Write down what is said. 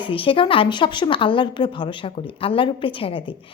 সে কারণে আমি সবসময় আল্লাহর উপরে ভরসা করি, আল্লাহর উপরে ছেড়ে দিই।